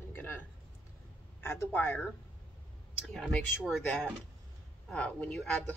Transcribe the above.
I'm gonna add the wire. You gotta make sure that when you add the